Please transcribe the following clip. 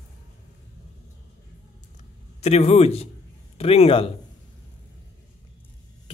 त्रिभुज, ट्रिंगल।